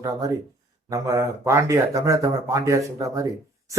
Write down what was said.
மாதிரி, நம்ம பாண்டியா, தமிழ் பாண்டியா சொல்ற மாதிரி.